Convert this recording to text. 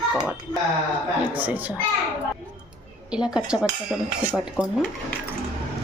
Mixie jar ఇలా కచ్చపచ్చగా mixie పట్టుకొని.